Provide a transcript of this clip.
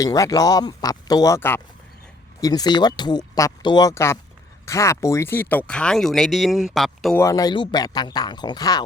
สิ่งแวดล้อม ปรับตัวกับ อินทรีย์วัตถุ ปรับตัวกับค่าปุ๋ยที่ตกค้างอยู่ในดิน ปรับตัวในรูปแบบต่างๆของข้าว